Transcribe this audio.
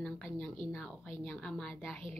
Ng kanyang ina o kanyang ama dahil